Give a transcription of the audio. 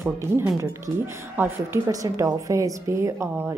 1400 की और 50% ऑफ है इस पर। और।